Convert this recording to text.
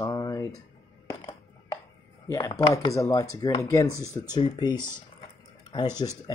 Side. Yeah, bike is a lighter green. Again, it's just a two-piece, and it's just